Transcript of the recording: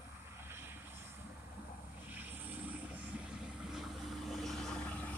(no speech)